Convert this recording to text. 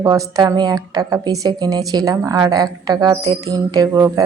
বস্তা আমি 1 টাকা পিসে কিনেছিলাম, আর 1 টাকাতে 3টে গ্রো ব্যাগ।